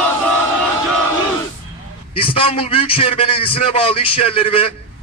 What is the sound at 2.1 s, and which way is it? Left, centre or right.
A man's voice, centre.